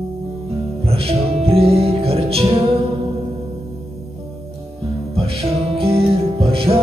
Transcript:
Prašau, prieik arčiau, pašauk ir pažadink.